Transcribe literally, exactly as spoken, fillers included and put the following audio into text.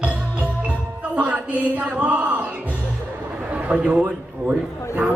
สวัสดีจ้าพ่อ ประยูน โอ้ย